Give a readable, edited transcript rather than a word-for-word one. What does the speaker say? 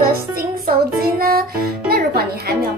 的新手机呢？那如果你还没有